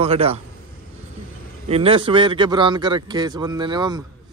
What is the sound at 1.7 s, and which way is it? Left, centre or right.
Speech, centre.